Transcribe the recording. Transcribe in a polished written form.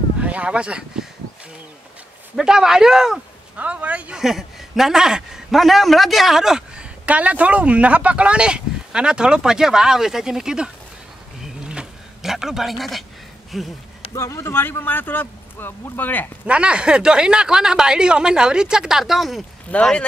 અરે આવે છે બેટા, વાળ્યું? હા, વળાઈ ગયું. ના ના, મને હમણાંથી હારું કાલે થોડું ન પકડો ને અને થોડું પજે વા આવે છે. મેં કીધું લાકડું બાળી ના જાય. ડોમું તો વાળી, પણ મારા થોડા બૂટ બગડ્યા. ના ના, ધોઈ નાખવાના બાયડી, અમે નવરી જ છે તાર તો. નવરી.